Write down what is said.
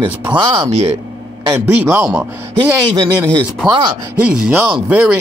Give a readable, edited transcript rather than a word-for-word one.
His prime yet and beat Loma. He ain't even in his prime. He's young, very